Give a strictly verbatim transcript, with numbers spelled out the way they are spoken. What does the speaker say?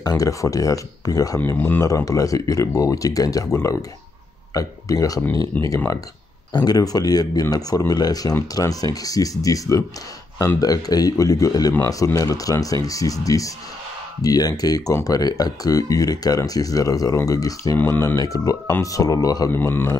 Engrais foliaire bi nga xam ne mën na remplacer urée boobu ci gàncax gu ndaw gi ak bi nga xam ni mi ngi màgg. Engrais foliaire bi nag formulation trente-cinq six dix la, ànd ak ay oligo-éléments. Su nee la trente-cinq six dix gi, yaa ngi koy comparé ak urée quarante-six zéro zéro, nga gis ni mën na nekk lu am solo loo xam ne mën na.